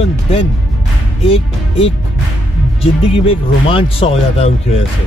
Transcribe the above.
Then एक जिंदगी में एक रोमांच सा हो जाता है उनकी वजह से।